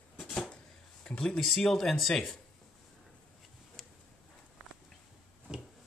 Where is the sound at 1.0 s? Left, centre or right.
Centre.